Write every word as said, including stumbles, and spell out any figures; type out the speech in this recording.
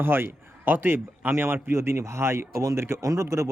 হয়। অতএব আমি আমার প্রিয় দিনী ভাই ও বোনদেরকে অনুরোধ করে।